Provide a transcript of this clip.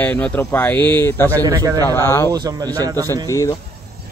Nuestro país está haciendo su trabajo en cierto sentido.